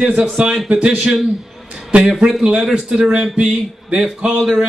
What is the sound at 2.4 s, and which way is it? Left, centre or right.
A man's voice, centre.